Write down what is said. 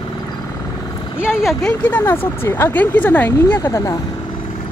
いやいや、元気だな、そっち。あ、元気じゃない、賑やかだな。